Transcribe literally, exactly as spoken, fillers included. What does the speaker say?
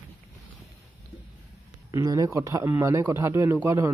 মানে কথা মানে কথাটো এনেকুৱা ধৰণৰ।